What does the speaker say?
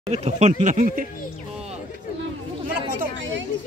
Thon lambe.